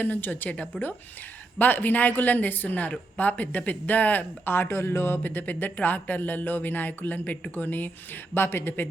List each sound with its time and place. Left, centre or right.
0.0 s speech: left
1.5 s speech: left
8.3 s speech: left